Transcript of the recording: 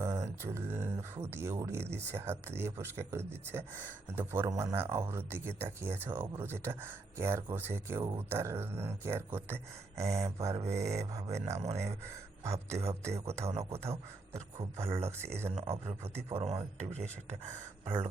চুল ফু দিয়ে উড়িয়ে দিচ্ছে, হাত দিয়ে পরিষ্কার করে দিচ্ছে। তো পরমা না অভ্রর দিকে তাকিয়ে আছে। অভ্র যেটা কেয়ার করছে, কেউ তার কেয়ার করতে পারবে ভাবে না। মনে ভাবতে ভাবতে কোথাও না কোথাও তার খুব ভালো লাগছে। এই জন্য অভ্রের প্রতি পরমা একটা বিশেষ একটা ভালো।